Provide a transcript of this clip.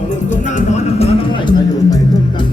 ลูกตรงน้ำนอนน้ำตาน้อยก็อยู่ไปคุ้มกัน